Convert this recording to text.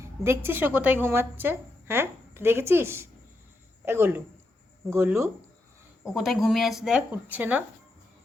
দেখছিস ও কোথায় ঘুমাচ্ছে? হ্যাঁ, দেখেছিস? এ গোলু, গোলু, ও কোথায় ঘুমিয়ে আছে দেখ, উঠছে না।